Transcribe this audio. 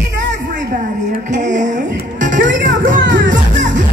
Everybody, okay? Here we go, come on!